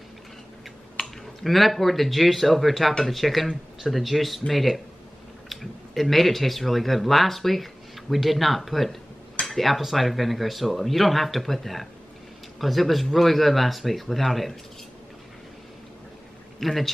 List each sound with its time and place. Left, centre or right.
1.0 s a sound: left
1.4 s speech: centre
16.5 s speech: centre